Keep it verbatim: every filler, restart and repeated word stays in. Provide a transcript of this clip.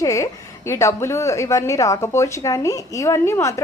ఈ డబ్బులు ఇవన్నీ రాకపోవచ్చు, కానీ ఇవన్నీ మాత్రం.